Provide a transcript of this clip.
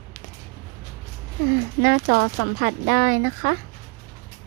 หน้าจอสัมผัสได้นะคะ